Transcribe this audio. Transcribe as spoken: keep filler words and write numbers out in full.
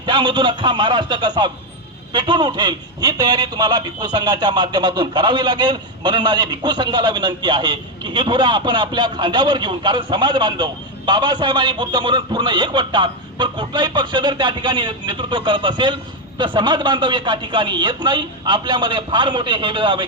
त्यामधून अख्खा महाराष्ट्र कसा पेटून उठेल ही तयारी तुम्हाला भिक्खू संघाच्या माध्यमातून करावी लागेल. म्हणून माझी भिक्खू संघाला विनंती आहे की ही धुरा आपण आपल्या खांद्यावर घेऊन, कारण समाज बांधव बाबासाहेब आणि बुद्ध म्हणून पूर्ण एकवटतात, पण कुठलाही पक्ष जर त्या ठिकाणी नेतृत्व करत असेल तर समाज बांधव एका ठिकाणी येत नाही. आपल्यामध्ये फार मोठे हे.